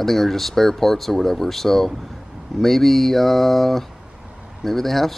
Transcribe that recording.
I think they're just spare parts or whatever. So maybe they have